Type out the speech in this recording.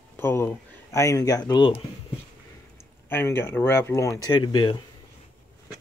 Polo. I even got the Ralph Lauren teddy bear.